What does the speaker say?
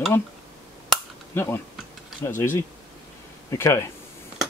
That one. That one. That's easy. Okay.